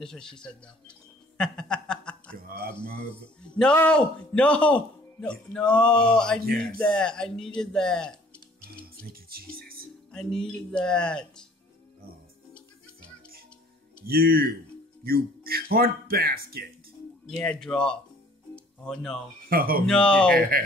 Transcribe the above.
That's what she said, though. God, mother. No! No! No, no, I need that. I needed that. Oh, thank you, Jesus. I needed that. Oh, fuck. You cunt basket. Yeah, draw. Oh, no. Oh, no. Yeah.